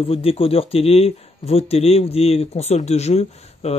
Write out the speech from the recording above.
Votre décodeur télé, votre télé ou des consoles de jeux.